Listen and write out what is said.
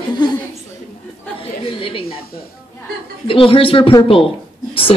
You're living that book. Well, hers were purple, so.